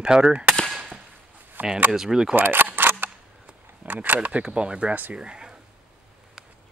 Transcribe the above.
Powder, and it is really quiet. I'm gonna try to pick up all my brass here.